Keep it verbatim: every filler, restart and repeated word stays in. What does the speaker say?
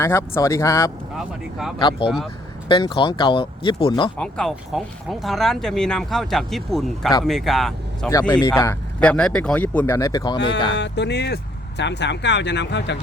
ครับ สวัสดีครับ ครับสวัสดีครับ ครับผม เป็นของเก่าญี่ปุ่นเนาะ ของเก่าของของทางร้านจะมีนำเข้าจากญี่ปุ่นกับ ครับ อเมริกาสอง กับอเมริกา ที่ครับ แบบไหนเป็นของญี่ปุ่นแบบไหนเป็นของอเมริกา เอ่อตัวนี้ สามสามเก้า จะนำเข้าจาก